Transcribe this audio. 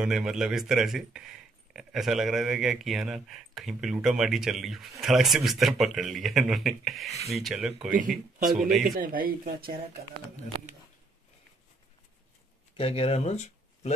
उन्होंने मतलब इस तरह से ऐसा लग रहा था क्या किया ना, कहीं पे लूटा माटी चल रही हो, धड़ाक से बिस्तर पकड़ लिया इन्होंने। नहीं चलो कोई नहीं, सोना ही। भाई थोड़ा चेहरा काला लग रहा है। क्या कह रहा है अनुज?